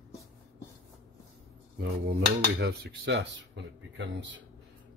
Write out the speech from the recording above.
Now we'll know we have success when it becomes